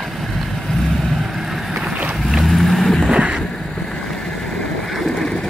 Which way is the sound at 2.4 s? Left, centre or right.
Centre.